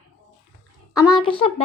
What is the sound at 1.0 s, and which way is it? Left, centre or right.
Speech, centre.